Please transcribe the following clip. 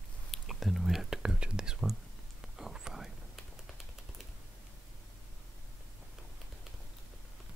Then we have to go to this one, 05.